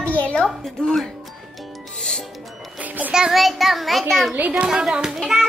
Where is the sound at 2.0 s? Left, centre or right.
Centre.